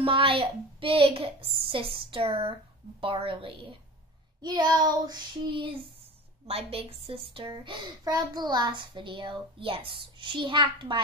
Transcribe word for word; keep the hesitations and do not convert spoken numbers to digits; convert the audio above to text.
My big sister, Barley. You know, she's my big sister from the last video. Yes, she hacked my